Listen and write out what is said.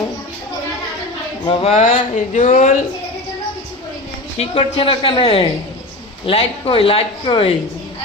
বাবা ইজুল কি করছেন ওখানে? লাইট কই, লাইট কই?